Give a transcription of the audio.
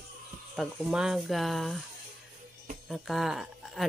Pag umaga, naka